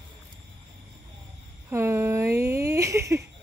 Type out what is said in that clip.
เฮ้ย